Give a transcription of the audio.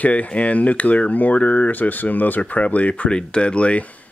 Okay, and nuclear mortars. I assume those are probably pretty deadly.